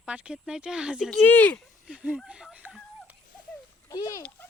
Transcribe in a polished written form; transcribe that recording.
পাট ক্ষেত না এটা? কি? কি?